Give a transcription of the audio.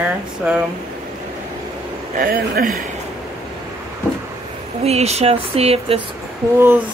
So, and we shall see if this cools.